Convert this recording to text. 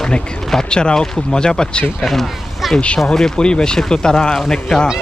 অনেক বাচ্চারাও খুব মজা পাচ্ছে, কারণ এই শহরের পরিবেশে তো তারা অনেকটা।